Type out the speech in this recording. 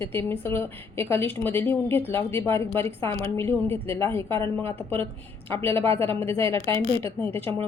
ते मी सगळं एका लिस्टमध्ये लिहून घेतलं. अगदी बारीक बारीक सामान मी लिहून घेतलेलं आहे, कारण मग आता परत आपल्याला बाजारामध्ये जायला टाईम भेटत नाही, त्याच्यामुळं.